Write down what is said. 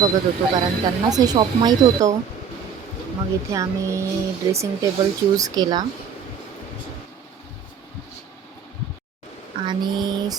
बघत होतो, कारण त्यांनाच हे शॉप माहीत होतं. मग इथे आम्ही dressing table choose केला आणि.